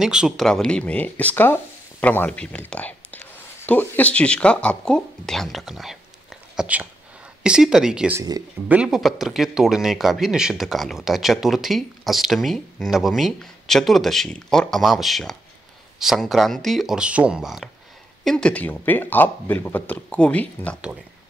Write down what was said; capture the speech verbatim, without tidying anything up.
सूत्रावली में इसका प्रमाण भी मिलता है। तो इस चीज़ का आपको ध्यान रखना है। अच्छा, इसी तरीके से बिल्व पत्र के तोड़ने का भी निषिद्ध काल होता है। चतुर्थी, अष्टमी, नवमी, चतुर्दशी और अमावस्या, संक्रांति और सोमवार, इन तिथियों पे आप बिल्व पत्र को भी ना तोड़ें।